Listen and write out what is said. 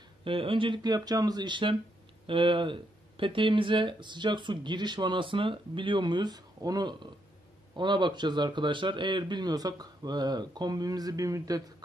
Öncelikle yapacağımız işlem peteğimize sıcak su giriş vanasını biliyor muyuz? Ona bakacağız arkadaşlar. Eğer bilmiyorsak kombimizi bir müddet